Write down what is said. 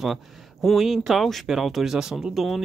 ruim e tal, esperar a autorização do dono.